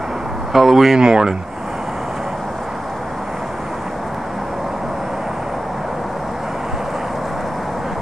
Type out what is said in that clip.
Halloween morning.